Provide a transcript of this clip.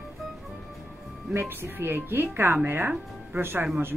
Με ψηφιακή κάμερα προσαρμοσμένη.